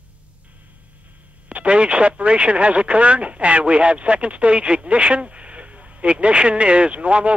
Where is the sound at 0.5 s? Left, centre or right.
Right.